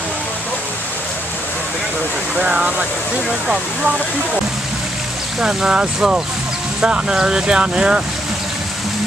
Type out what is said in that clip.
There's a crowd. Like you see, there's a lot of people. Got a nice little fountain area down here.